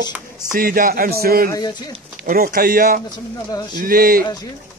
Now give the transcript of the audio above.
السيدة أمسول رقية اللي.